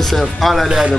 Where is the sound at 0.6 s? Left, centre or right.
Centre.